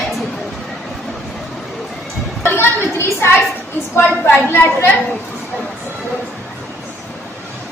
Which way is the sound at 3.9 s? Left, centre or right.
Left.